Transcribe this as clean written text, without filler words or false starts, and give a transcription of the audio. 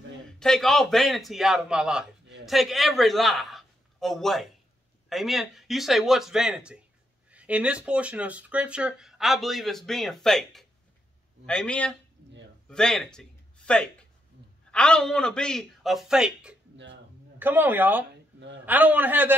Take all vanity out of my life. Yeah. Take every lie away. Amen. You say, what's vanity? In this portion of Scripture, I believe it's being fake. Amen? Yeah. Vanity. Fake. I don't want to be a fake. No. Come on, y'all. No. I don't want to have that.